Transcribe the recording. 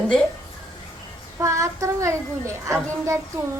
എന്ത്? പാത്രം കഴുകൂലേ, അതിന്റെ.